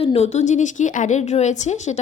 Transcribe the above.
নতুন জিনিস কি অ্যাডেড রয়েছে সেটা।